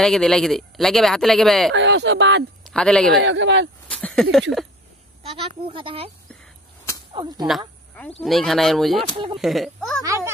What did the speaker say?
लगे दे, लगे दे, लगे बे, हाथे लगे बे। बाद हाथे लगे बे। बाद काका को खाता है। ना, नहीं खाना यार मुझे।